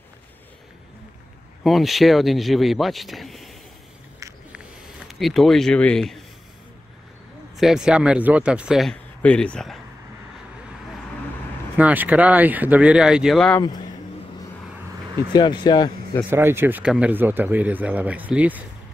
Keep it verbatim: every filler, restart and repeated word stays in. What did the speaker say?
Вон ще один живий, бачите? І той живий. Це вся мерзота все вирізала. Наш край, довіряй ділам. І ця вся засрайчевська мерзота вирізала весь ліс.